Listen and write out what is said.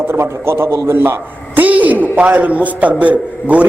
মাঠে কথা বলবেন না। 3, ওয়াইলুল মুস্তাকবির, গরিব।